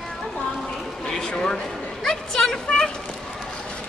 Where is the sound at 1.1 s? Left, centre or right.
Centre.